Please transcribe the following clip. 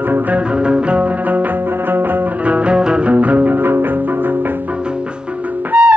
(no speech)